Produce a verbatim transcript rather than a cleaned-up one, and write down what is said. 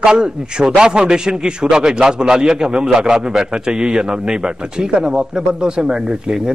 कल शुहदा फाउंडेशन की शूरा का इजलास बुला लिया कि हमें मुज़ाकरात में बैठना चाहिए या नहीं बैठना चाहिए। ठीक है ना, वो अपने बंदों से मैंडेट लेंगे।